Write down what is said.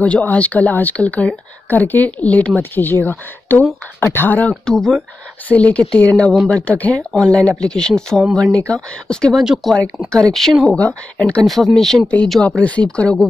जो आजकल आजकल करके लेट मत कीजिएगा। तो 18 अक्टूबर से लेके 13 नवंबर तक है online application form भरने का। उसके बाद जो करेक्शन होगा and confirmation page जो आप रिसीव करोगे।